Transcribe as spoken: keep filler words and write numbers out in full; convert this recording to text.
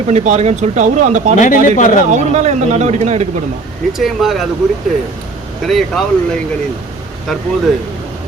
பண்ணி பாருங்கன்னு சொல்லிட்டு அவரும் அந்த பாடல் பாடியிருக்காரு. அவர் மேல எந்த நடவடிக்கைனா எடுக்கப்படுமா? நிச்சயமாக அது குறித்து நிறைய காவல் நிலையங்களில் தற்போது.